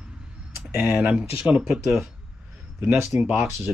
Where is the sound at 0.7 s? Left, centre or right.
Right.